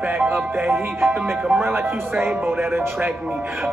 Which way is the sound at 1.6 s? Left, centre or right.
Right.